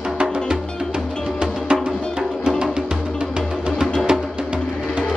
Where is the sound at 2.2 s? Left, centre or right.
Centre.